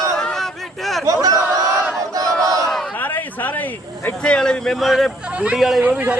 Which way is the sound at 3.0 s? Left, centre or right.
Left.